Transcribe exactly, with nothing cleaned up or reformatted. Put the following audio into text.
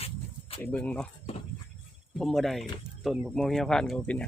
ไปเบิ่งเนาะ ผมบ่ได้ต้นบักม่วงหิมพานต์ก็บ่เป็นหยัง